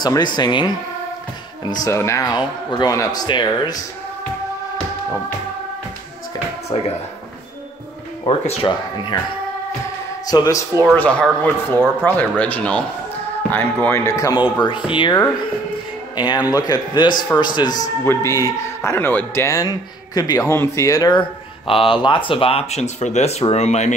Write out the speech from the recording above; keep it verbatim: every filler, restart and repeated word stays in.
Somebody's singing. And so now we're going upstairs. Oh, it's got, it's like a orchestra in here. So this floor is a hardwood floor, probably original. I'm going to come over here and look at this first. Is would be, I don't know, a den, could be a home theater. Uh, lots of options for this room. I mean,